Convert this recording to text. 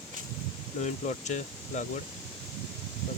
नवीन प्लॉटचे लागवड.